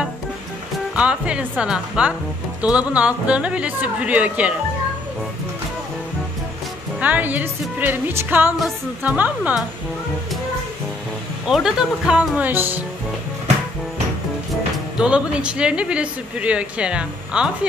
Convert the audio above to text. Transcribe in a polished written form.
Aferin sana. Bak, dolabın altlarını bile süpürüyor Kerem. Her yeri süpürelim. Hiç kalmasın, tamam mı? Orada da mı kalmış? Dolabın içlerini bile süpürüyor Kerem. Aferin.